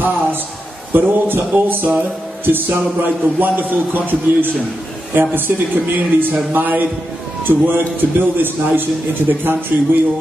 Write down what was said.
Past, but also to celebrate the wonderful contribution our Pacific communities have made to work to build this nation into the country we all